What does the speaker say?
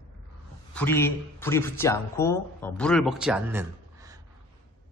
불이 붙지 않고 물을 먹지 않는.